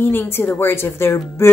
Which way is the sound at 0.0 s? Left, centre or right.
Left.